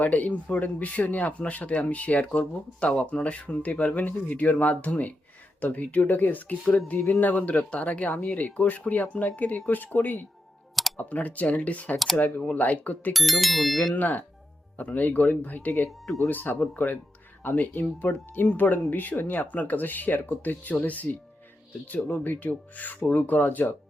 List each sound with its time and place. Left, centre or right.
0.0 s speech: left
13.1 s speech: centre
13.9 s speech: left